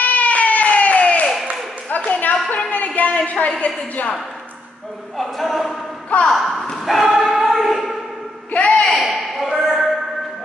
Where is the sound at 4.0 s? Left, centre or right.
Left.